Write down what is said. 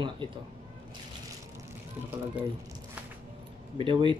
Nga ito. Ito nakalagay. By the way,